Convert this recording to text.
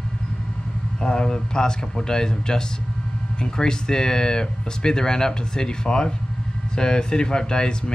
Over the past couple of days I've just increased sped the Roundup to 35. So 35 days.